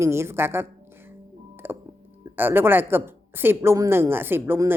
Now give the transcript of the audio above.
อย่างนี้สุกาก็ เรียกว่าอะไรเกือบ10 รุม 1อ่ะ10 รุม 1